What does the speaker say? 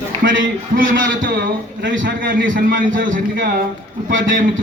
మరి పూలమాలతో రవి సార్ గారిని సన్మానించాల్సిందిగా ఉపాధ్యాయ మిత్రులు.